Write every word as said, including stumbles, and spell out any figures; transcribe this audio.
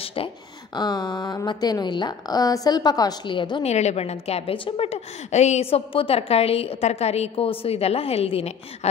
ಅಷ್ಟೇ, ಮತ್ತೇನೂ ಇಲ್ಲ. ಸ್ವಲ್ಪ ಕಾಸ್ಟ್ಲಿ ಅದು ನೇರಳೆ ಬಣ್ಣದ ಕ್ಯಾಬೇಜ್. ಬಟ್ ಈ ಸೊಪ್ಪು, ತರಕಾರಿ ತರಕಾರಿ ಕೋಸು ಇದೆಲ್ಲ ಹೆಲ್ದಿನೇ.